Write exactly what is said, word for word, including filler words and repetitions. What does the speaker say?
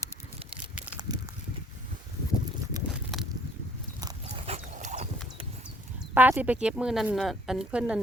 ป้าที่ไปเก็บมือนั่นน่ะอันเพิ่นนั่น.